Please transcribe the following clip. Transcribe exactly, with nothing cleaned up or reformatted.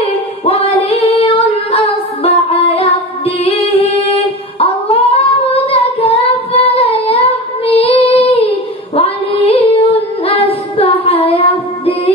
وعلي أصبح يفديه. الله تكفل يحميه وعلي أصبح يفديه.